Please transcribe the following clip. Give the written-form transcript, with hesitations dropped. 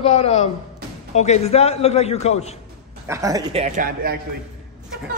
About, okay, does that look like your coach? Yeah, kind of, actually.